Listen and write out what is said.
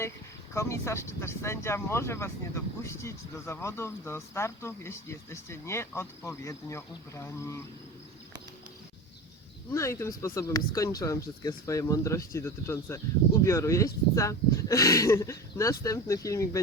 Komisarz czy też sędzia może Was nie dopuścić do zawodów, do startów, jeśli jesteście nieodpowiednio ubrani. No i tym sposobem skończyłam wszystkie swoje mądrości dotyczące ubioru jeźdźca. Następny filmik będzie.